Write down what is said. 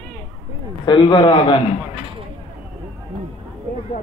Selvaragan.